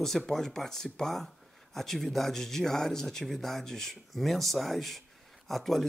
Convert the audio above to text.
Você pode participar, atividades diárias, atividades mensais, atualizações.